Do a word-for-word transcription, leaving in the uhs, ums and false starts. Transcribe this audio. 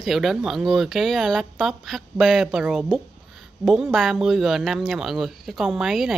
Giới thiệu đến mọi người cái laptop hát pê ProBook bốn ba mươi G năm nha mọi người. Cái con máy này.